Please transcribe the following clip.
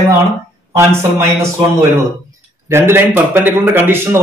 പറയുന്നതാണ് ആൻസർ -1 എന്ന് വരുന്നത്. രണ്ട് ലൈൻ പെർപെൻഡിക്കുലറിന്റെ കണ്ടീഷൻ എന്ന്.